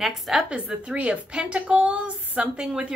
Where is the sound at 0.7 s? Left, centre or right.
Right.